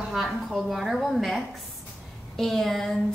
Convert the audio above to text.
Hot and cold water will mix, and